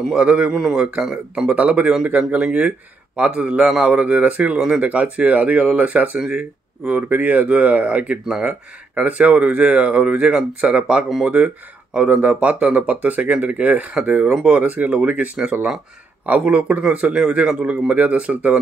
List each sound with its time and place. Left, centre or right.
0.0 s speech: centre
1.5 s speech: right
4.0 s speech: right
4.6 s speech: centre
4.8 s speech: right